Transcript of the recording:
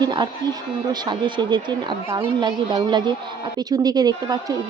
আর কি সুন্দর সাজে সেজেছেন, আর দারুণ লাগে, দারুণ লাগে। আর পেছন দিকে দেখতে পাচ্ছ।